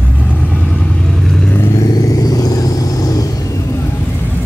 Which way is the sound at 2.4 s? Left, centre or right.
Left.